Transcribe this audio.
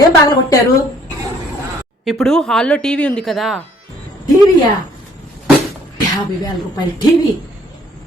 ఏం పగల కొట్టారు? ఇప్పుడు హాల్లో టీవీ ఉంది కదా. టీవీయా? 50,000 రూపాయల టీవీ.